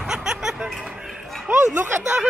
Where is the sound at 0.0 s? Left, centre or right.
Centre.